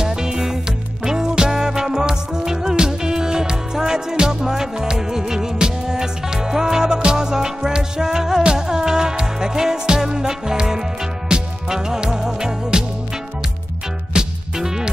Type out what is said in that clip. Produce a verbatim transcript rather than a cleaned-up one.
Daddy, move every muscle, tighten up my vein, yes. Cry because of pressure, I can't stand the pain. I, mm.